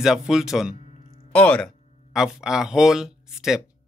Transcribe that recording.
Is a full tone or a whole step.